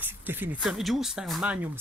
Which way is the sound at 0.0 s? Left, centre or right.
Centre.